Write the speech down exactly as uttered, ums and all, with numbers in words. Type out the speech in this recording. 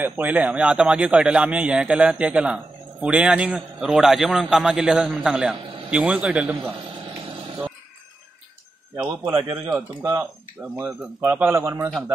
पळयलें म्हणजे आतां मागीर कळटलें आमी हें केलां तें केलां. फुडें आनीक रोडाचें म्हणून कामां केल्लीं आसा म्हणून सांगल्या, तिवूय कळटलें तुमकां. सो ह्यावूय पोलाचेर तुमकां कळपाक लागून म्हणून सांगता.